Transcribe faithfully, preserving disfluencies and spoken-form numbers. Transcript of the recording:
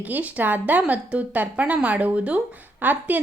ಶ್ರಾದ್ದ ಮತ್ತು ತರ್ಪಣ ಮಾಡುವುದು ಅತ್ಯಂತ.